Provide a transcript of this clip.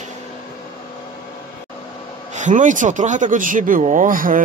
No i co, trochę tego dzisiaj było.